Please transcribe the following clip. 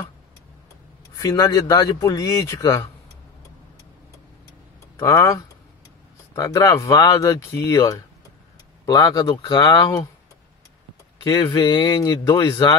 Finalidade política. Tá? Está gravado aqui, ó. Placa do carro QVN 2A.